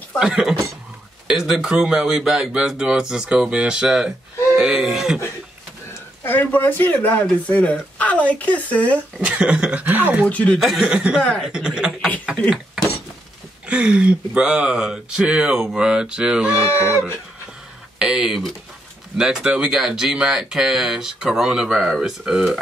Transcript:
It's the crew, man. We back. Best duo since Kobe and Shaq. Hey. Hey, bro, she did not have to say that. I like kissing. I want you to just smack me. Bruh, chill, bruh. Chill, recorder. Hey, next up, we got G-Mac Cash, Coronavirus.